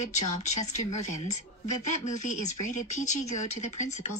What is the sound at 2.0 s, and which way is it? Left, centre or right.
A woman's voice, left.